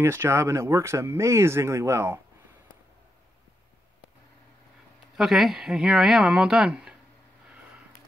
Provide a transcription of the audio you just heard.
Its job, and it works amazingly well. Okay, and here I am, I'm all done.